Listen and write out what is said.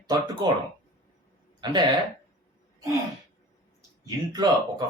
తట్టుకోవడం అంటే ఇంట్లో ఒక